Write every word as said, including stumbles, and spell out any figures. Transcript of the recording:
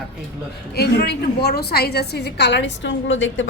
এগুলো একটু এগুলোর একটু বড় সাইজ আছে, যে কালার স্টোনগুলো দেখতে।